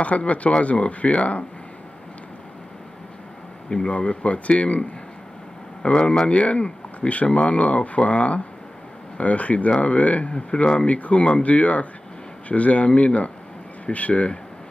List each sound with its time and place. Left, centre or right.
0.0 s speech: left
3.8 s speech: left
5.8 s speech: left
10.3 s speech: left
10.8 s speech: left